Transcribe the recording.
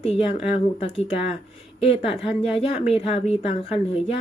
Tiyaṃ āhu takkikā, etadaññāya medhāvī taṃ gaṇhe